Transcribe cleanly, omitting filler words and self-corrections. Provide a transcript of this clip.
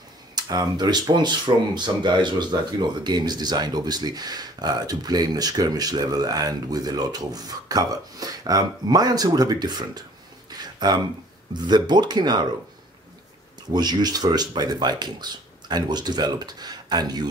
The response from some guys was that, you know, the game is designed obviously to play in a skirmish level and with a lot of cover. My answer would have been different. The Bodkin arrow was used first by the Vikings and was developed and used.